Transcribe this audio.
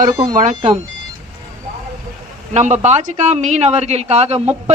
எல்லாருக்கும் வணக்கம். நம்ம பாஜக மீனவர்களுக்காக 30